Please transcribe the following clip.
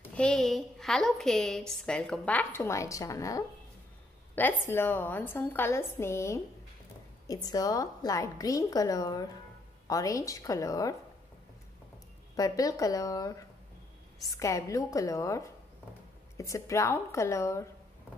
Hey, hello kids, welcome back to my channel. Let's learn some colors name. It's a light green color, orange color, purple color, sky blue color, it's a brown color.